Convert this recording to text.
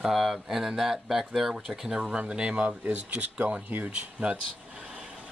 And then that back there, which I can never remember the name of, is just going huge, nuts.